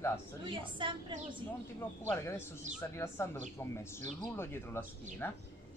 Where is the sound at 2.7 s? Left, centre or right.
Centre.